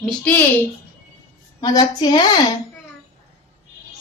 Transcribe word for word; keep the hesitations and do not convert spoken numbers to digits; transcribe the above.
মিষ্টি মা যাচ্ছি, হ্যাঁ।